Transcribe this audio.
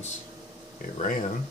It ran.